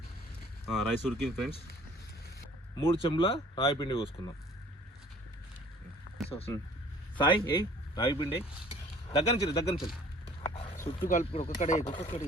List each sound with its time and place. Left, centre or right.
0.7 s speech: centre
2.7 s speech: centre
6.3 s speech: centre
10.2 s dog: centre
11.1 s speech: centre